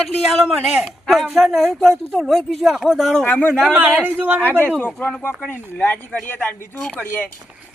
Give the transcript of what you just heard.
લઈ આલો મને. પૈસા નહીં તો તું તો લોહી પીજો આખો દાડો. આમાં ના મારે નહીં જોવાનું આ બે બધું. છોકરાનું કોક કરીને રાજી કરીએ તાર બીજું શું કરીએ?